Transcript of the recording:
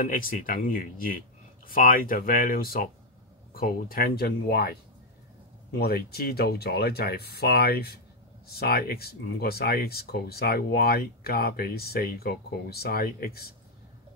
X 等於2，find the values of cotangent y。我哋知道咗咧，就係 5 sin x 5個 sin x cosine y 加俾4個 cosine x。